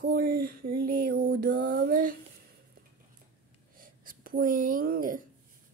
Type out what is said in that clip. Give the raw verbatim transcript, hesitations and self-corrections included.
Coléodome, Spring.